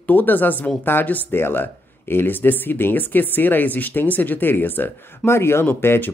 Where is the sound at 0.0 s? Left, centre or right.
Left.